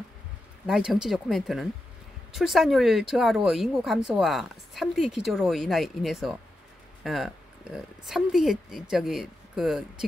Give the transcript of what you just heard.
나의 정치적 코멘트는 출산율 저하로 인구 감소와 3D 기조로 인해서 3D 저기 그.